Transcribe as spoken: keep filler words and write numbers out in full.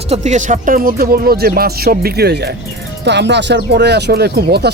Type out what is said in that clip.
পাঁচটা থেকে সাতটার মধ্যে বললো যে মাছ সব বিক্রি হয়ে যায়। তো আমরা আসার পরে আসলে খুব হতাশ।